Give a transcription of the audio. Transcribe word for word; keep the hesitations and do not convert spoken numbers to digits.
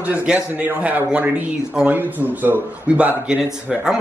Just guessing they don't have one of these on YouTube, so we about to get into it. I'm